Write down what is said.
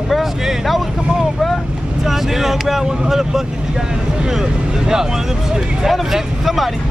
Bro. That was, come on, bro. Time to go grab one of the other buckets you got in the crib. Just one of them shit. One of them shit. Somebody.